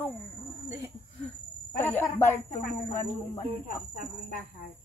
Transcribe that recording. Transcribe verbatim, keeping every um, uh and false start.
Kaya bal tulungan mo man ako. Sa bahay.